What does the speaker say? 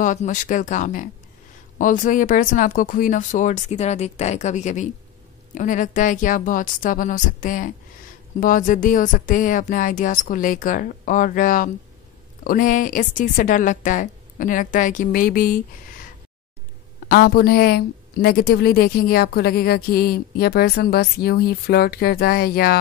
बहुत मुश्किल काम है। ऑल्सो ये पर्सन आपको queen of swords की तरह देखता है। कभी कभी उन्हें लगता है कि आप बहुत स्टबर्न हो सकते हैं, बहुत ज़िद्दी हो सकते हैं अपने आइडियाज़ को लेकर, और उन्हें इस चीज़ से डर लगता है। उन्हें लगता है कि मे बी आप उन्हें नेगेटिवली देखेंगे, आपको लगेगा कि यह पर्सन बस यूं ही फ्लर्ट करता है या।